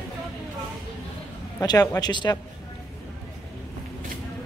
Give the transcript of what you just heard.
Watch out, watch your step.